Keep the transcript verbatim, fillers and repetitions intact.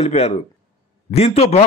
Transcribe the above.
తెలిపారు. దీంతో.